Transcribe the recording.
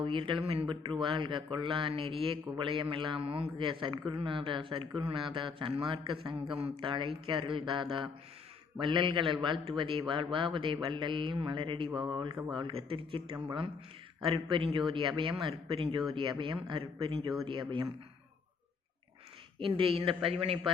உயிர்களும் இன்புற்று வாழ்க. கொல்லா நெறியே குவலயமெல்லாம் ஓங்குக. சத்குருநாதா சத்குருநாதா சன்மார்க்க சங்கம் தழைக்க அருள் தாதா. வள்ளல்கழல் வாழ்த்துவதே வாழ்வாவதே வள்ளல் மலரடி வாழ்க வாழ்க. திருச்சிற்றம்பலம். அருட்பெருஞ்சோதி அபயம், அருட்பெருஞ்சோதி அபயம், அருட்பெருஞ்சோதி அபயம். இன்று இந்த பதிவினை.